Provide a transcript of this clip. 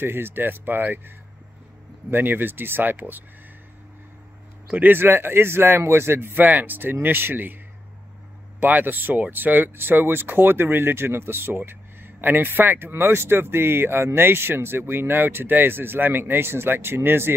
His death by many of his disciples. But Islam was advanced initially by the sword. So it was called the religion of the sword. And in fact, most of the nations that we know today as Islamic nations, like Tunisia,